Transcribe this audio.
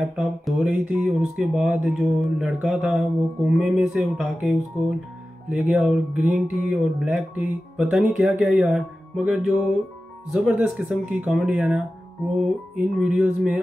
Laptop धो रही थी और उसके बाद जो लड़का था वो कोमे में से उठा के उसको ले गया और ग्रीन टी और ब्लैक टी, पता नहीं क्या क्या यार। मगर जो ज़बरदस्त किस्म की कॉमेडी है ना वो इन वीडियोस में।